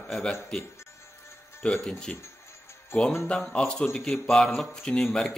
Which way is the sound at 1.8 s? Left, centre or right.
Centre.